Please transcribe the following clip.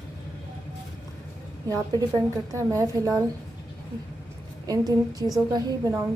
यहाँ पे डिपेंड करता है, मैं फ़िलहाल इन तीन चीज़ों का ही बनाऊँगी।